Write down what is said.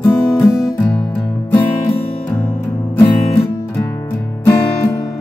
(no speech)